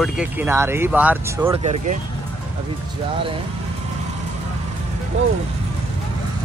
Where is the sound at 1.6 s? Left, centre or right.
Centre.